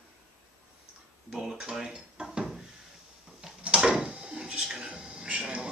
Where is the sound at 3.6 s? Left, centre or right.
Right.